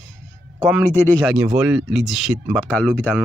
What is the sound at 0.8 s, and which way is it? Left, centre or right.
Speech, centre.